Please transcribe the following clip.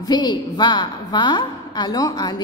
Vais, va, va, allons, allez.